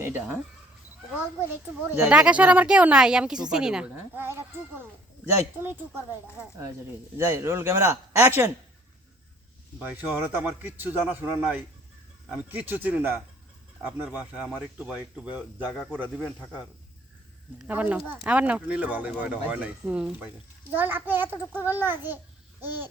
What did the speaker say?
এটা হ্যাঁ। গল্প একটু বড়। ঢাকা শহর আমার কেউ নাই, আমি কিছু চিনি না। হ্যাঁ। হ্যাঁ, এটা টু করবো। যাই। তুমি টু করবে এটা, হ্যাঁ। আচ্ছা ঠিক আছে, যাই, roll camera action. ভাই, শহরে তো আমার কিচ্ছু জানাশোনা নাই, আমি কিচ্ছু চিনি না। আপনার বাসায় আমার একটু ভাই একটু জায়গা করে দিবেন থাকার? আবার নাও, আবার নাও। একটু নিলে ভালোই ভাই, এটা হয় নাই বাইরে। যখন আপনি এতটুকু করবেন না যে এই।